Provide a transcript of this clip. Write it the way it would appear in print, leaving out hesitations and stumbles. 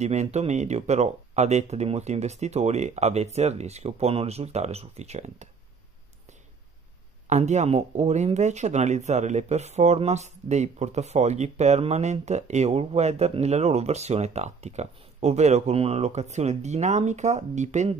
Rendimento medio però, a detta di molti investitori avvezzi al rischio, può non risultare sufficiente. Andiamo ora invece ad analizzare le performance dei portafogli permanent e all weather nella loro versione tattica, ovvero con un'allocazione dinamica dipendente.